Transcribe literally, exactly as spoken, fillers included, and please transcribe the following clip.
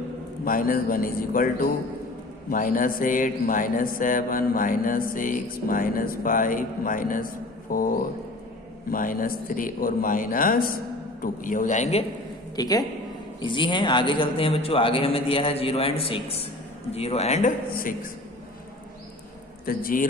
Minus one is equal to minus eight minus seven minus six minus five minus four minus three और minus two, ये हो जाएंगे। ठीक है, easy है। आगे चलते हैं बच्चों, आगे हमें दिया है zero and six, zero and six, तो जीरो।